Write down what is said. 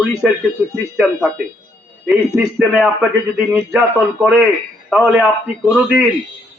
পুলিশের কিছু সিস্টেম থাকে, এই সিস্টেমে আপনাকে যদি নির্যাতন করে তাহলে আপনি কোনোদিন।